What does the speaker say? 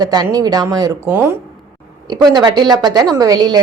தண்ணி விடாமல் இருக்கும். இப்போ இந்த வட்டிலப்பத்தை நம்ம வெளியில்